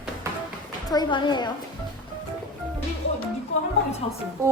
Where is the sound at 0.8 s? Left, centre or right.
Centre.